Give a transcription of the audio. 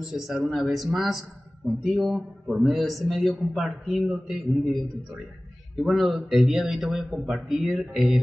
Gusto estar una vez más contigo por medio de este medio compartiéndote un video tutorial. Y bueno, el día de hoy te voy a compartir